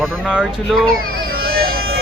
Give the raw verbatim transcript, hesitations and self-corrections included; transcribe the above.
ঘটনা হয়েছিল।